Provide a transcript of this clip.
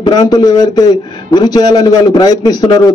భ్రాంతులు ఎవరైతే గురి చేయాలని వాళ్ళు ప్రయత్నిస్తున్నారో.